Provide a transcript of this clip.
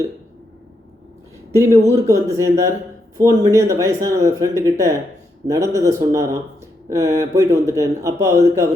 திரும்பி ஊருக்கு வந்து சேர்ந்தார். ஃபோன் பண்ணி அந்த வயசான ஃப்ரெண்டுக்கிட்ட நடந்ததை சொன்னாராம். போயிட்டு வந்துட்டேன். அப்பா அதுக்கு அவர்.